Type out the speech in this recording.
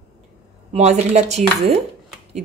Mozzarella cheese.